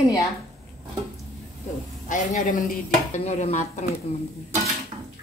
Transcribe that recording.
Ya. Tuh, airnya udah mendidih, airnya udah matang ya teman-teman.